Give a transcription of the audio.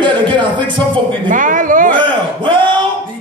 That again, I think some folk need to hear. My Lord. Well,